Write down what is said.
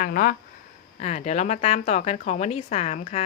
เนาะ เดี๋ยวเรามาตามต่อกันของวันที่ 3 ค่ะ